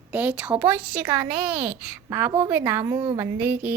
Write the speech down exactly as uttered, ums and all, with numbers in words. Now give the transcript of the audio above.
네, 저번 시간에 마법의 나무 만들기.